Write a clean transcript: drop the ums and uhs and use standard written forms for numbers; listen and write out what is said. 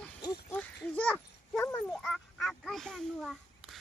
જો જો મમ્મી, આ કાઢાનું આ.